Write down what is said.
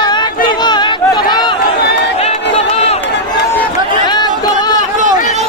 এক দফা, এক দফা, এক দফা, এক দফা।